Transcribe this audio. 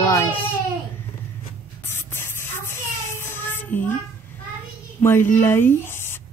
Lice. See? My lice.